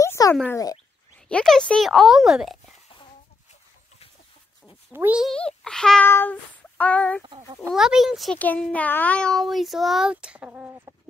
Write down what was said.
Some of it. You're going to see all of it. We have our loving chicken that I always loved.